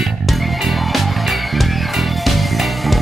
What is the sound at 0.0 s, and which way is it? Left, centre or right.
Music, centre.